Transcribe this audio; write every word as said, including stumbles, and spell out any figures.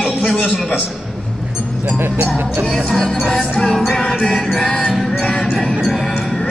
Play with us on the bus. Wheels on the bus go round and round, round and round.